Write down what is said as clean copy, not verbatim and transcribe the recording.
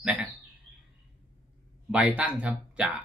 นะฮะ ไบรตันครับจะ